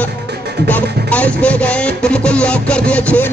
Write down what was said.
Double पे गए, बिल्कुल लॉक कर दिया 6।